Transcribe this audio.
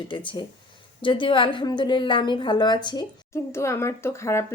জুটেছে। যদিও আলহামদুলিল্লাহ আমি ভালো আছি, কিন্তু আমার তো খারাপ।